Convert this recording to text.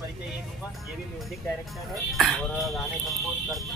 परिचय ये दूंगा, ये भी म्यूजिक डायरेक्टर है और गाने कंपोज करते।